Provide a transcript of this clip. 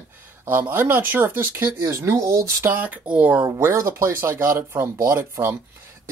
I'm not sure if this kit is new old stock or where the place I got it from bought it from.